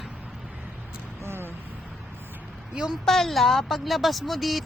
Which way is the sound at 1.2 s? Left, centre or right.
Right.